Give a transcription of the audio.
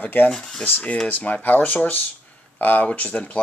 Again, this is my power source, which is then plugged.